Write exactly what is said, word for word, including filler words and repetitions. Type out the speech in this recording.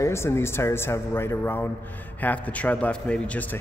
And these tires have right around half the tread left, maybe just a